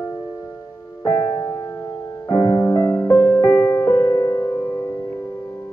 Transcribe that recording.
(no speech)